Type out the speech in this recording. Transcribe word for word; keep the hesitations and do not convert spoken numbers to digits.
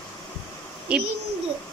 இப்.